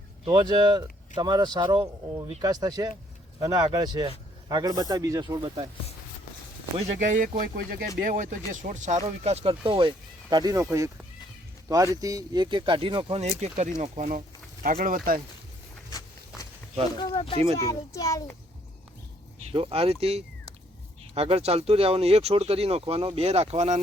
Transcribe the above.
તો જ તમારો સારો વિકાસ થશે. અને આગળ છે, આગળ બતાય, બીજા છોડ બતાય. કોઈ જગ્યાએ એક હોય, કોઈ જગ્યાએ બે હોય, તો જે છોડ સારો વિકાસ કરતો હોય કાઢી નાખો એક. તો આ રીતે એક એક કાઢી નાખવાનો, એક એક કરી નાખવાનો. આગળ બતાય, બરાબર, ધીમે ધીમે. જો આ રીતે આગળ ચાલતું રહેવાનું, એક છોડ કરી નાખવાનો, બે રાખવાના.